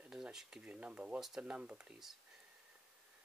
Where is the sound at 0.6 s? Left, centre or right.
Right.